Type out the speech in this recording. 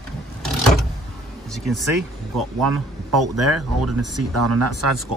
As you can see, we've got one bolt there holding the seat down on that side. It's got